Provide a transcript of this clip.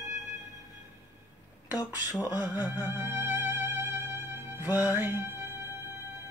Tóc xõa vai.